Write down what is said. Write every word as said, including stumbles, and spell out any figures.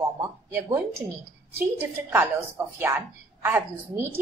Warmer, we are going to need three different colors of yarn. I have used medium